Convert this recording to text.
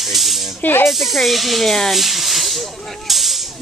Crazy man. He is a crazy man.